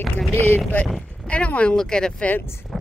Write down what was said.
Come in, but I don't want to look at a fence.